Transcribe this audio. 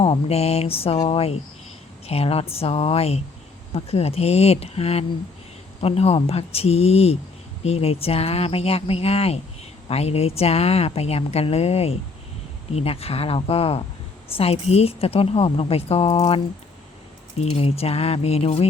อมแดงซอย แครอทซอย มะเขือเทศหั่น ต้นหอมผักชี นี่เลยจ้า ไม่ยากไม่ง่าย ไปเลยจ้า ไปยำกันเลย นี่นะคะเราก็ใส่พริกกับต้นหอมลงไปก่อน นี่เลยจ้า เมนู